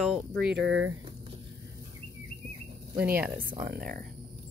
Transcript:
Breeder lineatus on there.